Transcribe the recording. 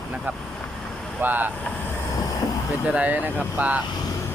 นะครับ ว่า เป็นจะไดนะครับปลา